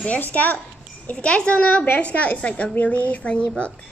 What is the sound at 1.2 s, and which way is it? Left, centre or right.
Speech, left.